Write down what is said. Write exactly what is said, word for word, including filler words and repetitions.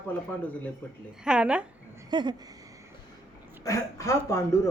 मला पांडूचं लय पटले. हा ना. हा पांडुरंग.